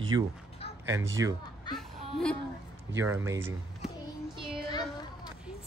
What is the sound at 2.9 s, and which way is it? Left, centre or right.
Speech, centre.